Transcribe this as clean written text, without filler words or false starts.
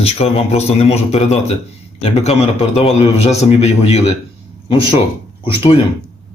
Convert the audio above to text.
Вам просто не можу передати. Якби камера передавала, ви вже самі би його їли. Ну що, куштуємо?